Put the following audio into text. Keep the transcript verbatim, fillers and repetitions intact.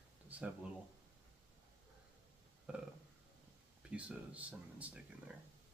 Does have a little uh, piece of cinnamon stick in there.